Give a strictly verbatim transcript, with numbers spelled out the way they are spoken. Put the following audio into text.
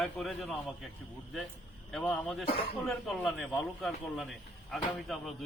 করে যেন আমাকে একটি ভোট দেয় এবং আমাদের সকলের কল্যাণে, বালুকার কল্যাণে আগামীতে আমরা।